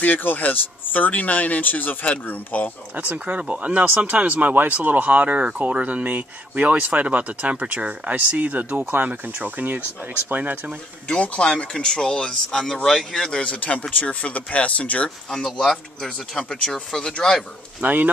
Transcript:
Vehicle has 39 inches of headroom, Paul. That's incredible. Now, sometimes my wife's a little hotter or colder than me. We always fight about the temperature. I see the dual climate control. Can you explain that to me? Dual climate control is on the right here, there's a temperature for the passenger. On the left, there's a temperature for the driver. Now, you know.